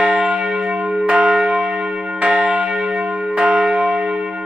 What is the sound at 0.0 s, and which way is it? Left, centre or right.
Church bell, right.